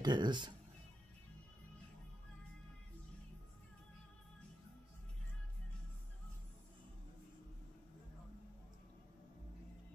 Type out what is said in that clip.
Ist.